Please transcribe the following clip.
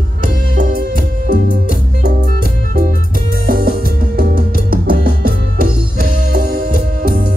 (no speech)